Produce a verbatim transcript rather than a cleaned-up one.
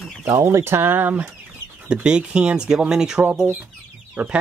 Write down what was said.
The only time the big hens give them any trouble or